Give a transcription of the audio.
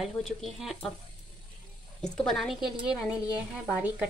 हो चुकी हैं। अब इसको बनाने के लिए मैंने लिए हैं बारीक।